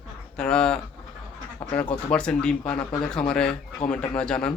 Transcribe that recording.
তারা আপনারা কত পার্সেন্ট ডিম পান আপনাদের খামারে, কমেন্ট আপনারা জানান।